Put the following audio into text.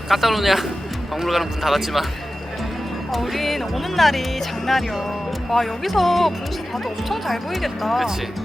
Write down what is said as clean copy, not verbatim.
카탈루냐 박물관은 문 닫았지만. 아, 우린 오는 날이 장날이야. 와, 여기서 분수 봐도 엄청 잘 보이겠다. 그치.